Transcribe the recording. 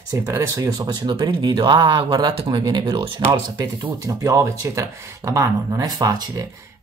Sempre adesso io sto facendo per il video, ah, guardate come viene veloce, no? Lo sapete tutti, no? Piove, eccetera. La mano non è facile.